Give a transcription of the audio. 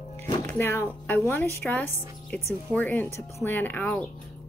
Now, I want to stress it's important to plan out